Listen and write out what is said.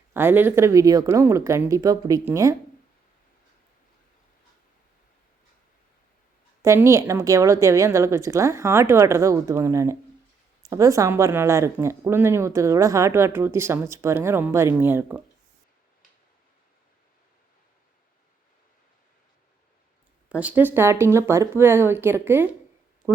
அதில் இருக்கிற வீடியோக்களும் உங்களுக்கு கண்டிப்பாக பிடிக்குங்க. தண்ணி நமக்கு எவ்வளோ தேவையோ அந்தளவுக்கு வச்சுக்கலாம். ஹாட் வாட்டர் தான் ஊற்றுவேங்க நான். அப்போ தான் சாம்பார் நல்லா இருக்குங்க. குளுந்தண்ணி ஊற்றுறத விட ஹாட் வாட்டர் ஊற்றி சமைச்சு பாருங்கள், ரொம்ப அருமையாக இருக்கும். ஃபஸ்ட்டு ஸ்டார்டிங்கில் பருப்பு வேக வைக்கிறதுக்கு.